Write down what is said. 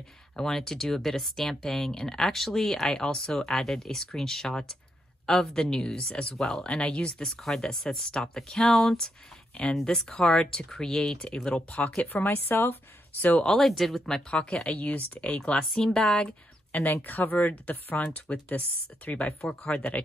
I wanted to do a bit of stamping, and actually I also added a screenshot of the news as well. And I used this card that says stop the count and this card to create a little pocket for myself. So all I did with my pocket, I used a glassine bag and then covered the front with this 3x4 card that I